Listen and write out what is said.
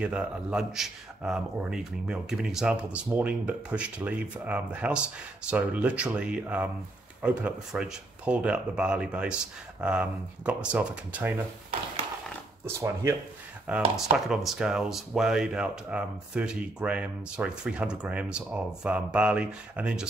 A lunch or an evening meal. Give an example this morning, but pushed to leave the house. So literally opened up the fridge, pulled out the barley base, got myself a container, this one here, stuck it on the scales, weighed out 300 grams of barley, and then just